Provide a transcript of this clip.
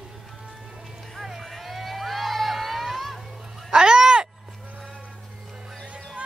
Allez!